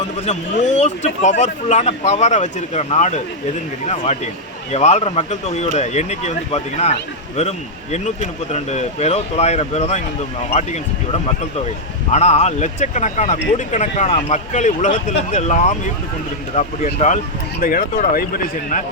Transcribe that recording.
வந்து பார்த்தீங்கன்னா மோஸ்ட் பவர்ஃபுல்லான பவரை வச்சிருக்கிற நாடு எதுன்னு கேட்டிங்கன்னா வாட்டிகன். இங்கே வாழ்கிற மக்கள் தொகையோட எண்ணிக்கை வந்து பார்த்தீங்கன்னா வெறும் 832 பேரோ 900 பேரோ தான் இங்கே இந்த வாட்டிகன் சிட்டியோட மக்கள் தொகை. ஆனால் லட்சக்கணக்கான கோடிக்கணக்கான மக்களை உலகத்திலிருந்து எல்லாம் ஈர்த்து கொண்டிருக்கின்றது. அப்படி என்றால் இந்த இடத்தோட வைப்ரேஷன் என்ன?